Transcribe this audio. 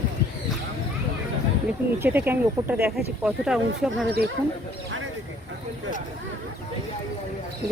দেখুন নিচে থেকে আমি ওপরটা দেখাচ্ছি কতটা উঁচু, আপনারা দেখুন।